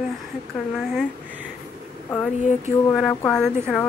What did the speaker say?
करना है। और ये क्यूब अगर आपको आधा दिख रहा हो।